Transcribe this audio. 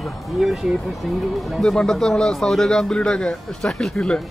ഈ ഒരു shape single. ഇത് പണ്ടത്തെ നമ്മളെ സൗരവ് ഗാംഗുലിയുടെ ഒക്കെ സ്റ്റൈലില്ലേ?